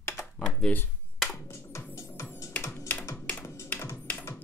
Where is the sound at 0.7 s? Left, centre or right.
Left.